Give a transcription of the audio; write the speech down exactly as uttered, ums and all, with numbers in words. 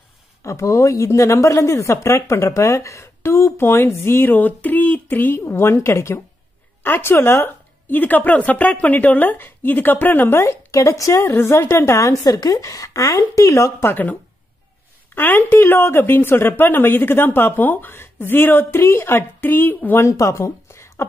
அப்போது இந்த நம்பர்லேருந்து இதை சப்ட்ராக்ட் பண்ணுறப்ப two point zero three three one கிடைக்கும். ஆக்சுவலாக இதுக்கப்புறம் சப்ட்ராக்ட் பண்ணிட்டோம்ல, இதுக்கப்புறம் நம்ம கிடைச்ச ரிசல்டன்ட் ஆன்சருக்கு ஆன்டி லாக் பார்க்கணும். ஆன்டி லாக் அப்படின்னு சொல்றப்ப நம்ம இதுக்கு தான் பார்ப்போம். Zero three at three one பார்ப்போம்.